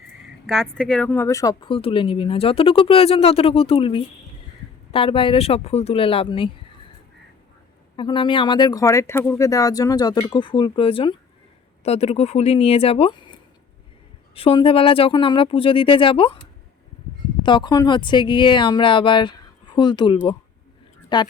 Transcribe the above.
গাছ থেকে এরকমভাবে সব ফুল তুলে নিবি না, যতটুকু প্রয়োজন ততটুকু তুলবি, তার বাইরে সব ফুল তুলে লাভ নেই। এখন আমি আমাদের ঘরের ঠাকুরকে দেওয়ার জন্য যতটুকু ফুল প্রয়োজন ততটুকু ফুলই নিয়ে যাব। সন্ধেবেলা যখন আমরা পুজো দিতে যাব তখন হচ্ছে গিয়ে আমরা আবার ফুল তুলব। টাটকা।